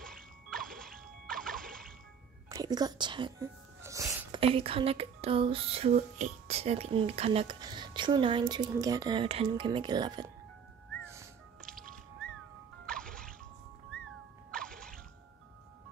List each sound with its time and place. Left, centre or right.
0.0 s music: centre
2.5 s speech: centre
12.8 s music: centre
14.5 s music: centre